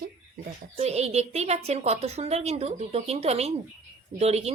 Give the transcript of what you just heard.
দেখাচ্ছি। তো এই দেখতেই পাচ্ছেন কত সুন্দর কিন্তু দুটো কিন্তু আমি দড়ি।